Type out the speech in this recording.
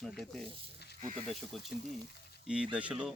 పూత దశకు వచ్చింది. ఈ దశలో.